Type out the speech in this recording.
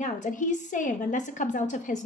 out. And he's saying, unless it comes out of his